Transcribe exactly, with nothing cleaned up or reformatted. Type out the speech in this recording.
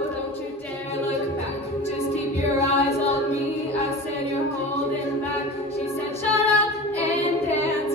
Don't you dare look back. Just keep your eyes on me. I said you're holding back. She said, shut up and dance.